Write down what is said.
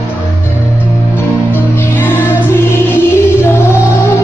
How did you know?